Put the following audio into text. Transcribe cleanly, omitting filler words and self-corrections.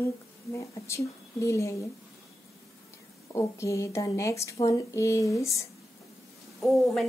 में अच्छी डील है ये। Okay, the next one is, ओ मैंने।